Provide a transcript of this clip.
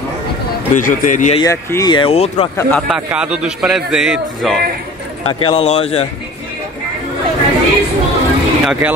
Bijuteria. E aqui é outro atacado dos presentes, ó. Aquela loja.